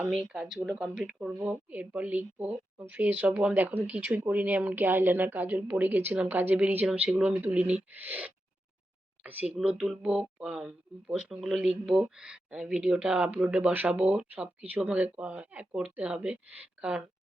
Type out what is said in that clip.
আমি কাজগুলো কমপ্লিট করব, এরপর লিখবো, ফ্রেশ হবো। আমি দেখো আমি কিছুই করিনি, এমনকি আইলাইনার কাজল পরে গেছিলাম, কাজে বেরিয়েছিলাম, সেগুলো আমি তুলিনি। সেগুলো তুলবো, প্রশ্নগুলো লিখবো, ভিডিওটা আপলোডে বসাবো, সব কিছু আমাকে করতে হবে। কারণ।